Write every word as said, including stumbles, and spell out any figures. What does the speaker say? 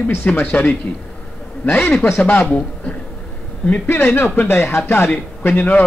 Si mashariki, na hii ni kwa sababu mipira inayokwenda ya hatari kwenye eneo.